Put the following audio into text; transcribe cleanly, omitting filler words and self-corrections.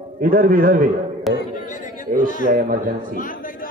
इधर भी, इधर भी। Asia emergency.